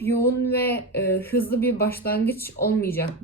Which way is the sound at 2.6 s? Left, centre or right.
Left.